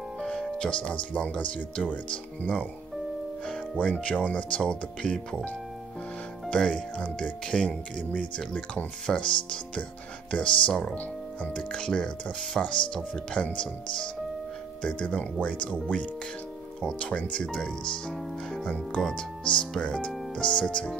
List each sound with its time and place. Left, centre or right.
0.2 s speech: centre
6.5 s speech: centre
18.9 s speech: centre
19.4 s speech: centre